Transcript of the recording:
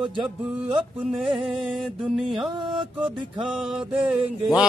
जब अपने दुनिया को दिखा देंगे।